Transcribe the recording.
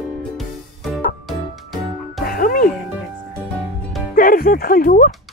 حمي Ayan guys. تعرف تدخل جوا؟